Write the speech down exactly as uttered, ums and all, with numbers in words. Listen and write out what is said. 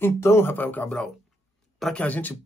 Então, Rafael Cabral, para que a gente